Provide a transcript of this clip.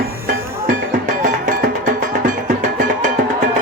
(no speech)